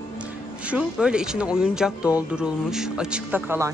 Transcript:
Şu böyle içine oyuncak doldurulmuş, açıkta kalan.